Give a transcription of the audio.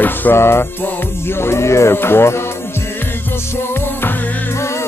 Side. Where you at, boy?